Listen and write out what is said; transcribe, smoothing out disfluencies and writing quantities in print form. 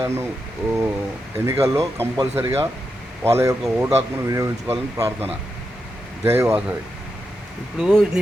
ఎన్నికల్లో కంపల్సరిగా వాళ్ళ యొక్క ఓటు హక్కును వినియోగించుకోవాలని ప్రార్థన. జై వాసవి. ఇప్పుడు.